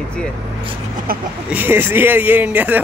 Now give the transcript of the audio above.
ये इंडिया से।